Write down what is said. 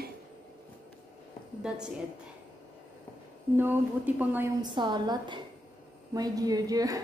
That's it. No, buti pa nga yung salad. May ginger.